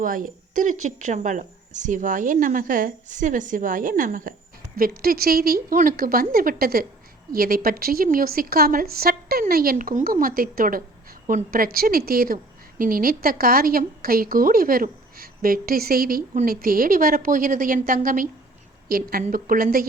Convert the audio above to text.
சிவாய திருச்சிற்றம்பலம். சிவாய நமக, சிவ சிவாய நமக. வெற்றி செய்தி உனக்கு வந்துவிட்டது. எதை பற்றியும் யோசிக்காமல் சட்டென்ன என் குங்குமத்தை தொடு. உன் பிரச்சனை தீரும். நீ நினைத்த காரியம் கைகூடி வரும். வெற்றி செய்தி உன்னை தேடி வரப்போகிறது என் தங்கமே, என் அன்பு குழந்தையே.